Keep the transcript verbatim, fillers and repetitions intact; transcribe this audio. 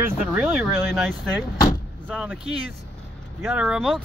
Here's the really, really nice thing. It's on the keys. You got a remote.